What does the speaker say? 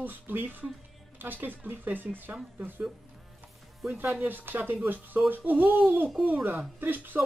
Spleef. Acho que é Spleef, é assim que se chama, penso eu. Vou entrar neste que já tem duas pessoas. Uhul, loucura! Três pessoas.